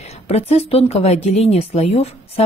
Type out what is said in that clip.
Процесс тонкого отделения слоев.